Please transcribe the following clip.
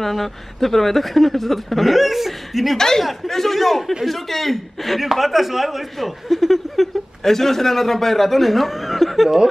No. Te prometo que no es otra vez. ¿Tiene patas? ¡Ey! ¡Eso no! ¿Eso qué? ¿Tiene patas o algo esto? Eso no será una trampa de ratones, ¿no? No.